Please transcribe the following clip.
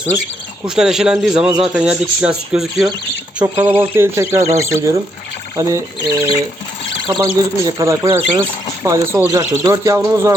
Kuşlar eşelendiği zaman zaten yerdeki plastik gözüküyor. Çok kalabalık değil, tekrardan söylüyorum. Hani taban gözükmeyecek kadar koyarsanız faydası olacaktır. 4 yavrumuz var.